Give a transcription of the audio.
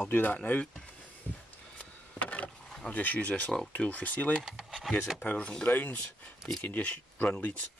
I'll do that now. I'll just use this little tool for Sealey. Gets it powers and grounds. You can just run leads.